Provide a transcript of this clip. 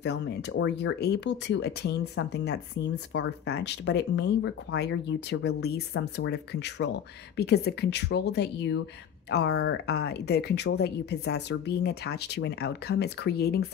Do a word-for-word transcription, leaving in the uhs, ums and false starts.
Fulfillment, or you're able to attain something that seems far-fetched, but it may require you to release some sort of control, because the control that you are, uh, the control that you possess or being attached to an outcome is creating